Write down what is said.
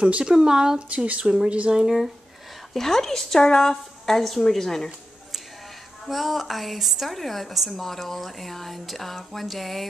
From supermodel to swimwear designer. How do you start off as a swimwear designer? Well, I started out as a model, and one day